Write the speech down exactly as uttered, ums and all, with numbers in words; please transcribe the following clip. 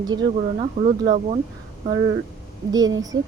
জিরের গুঁড়ো না, হলুদ লবণ দিয়ে নিয়েছি।